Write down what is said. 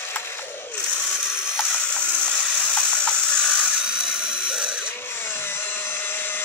(no speech)